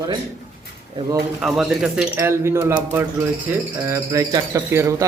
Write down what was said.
এবং আমাদের কাছে অ্যালবিনো লাভবার্ড রয়েছে প্রায় 4টা পেয়ারের মতো।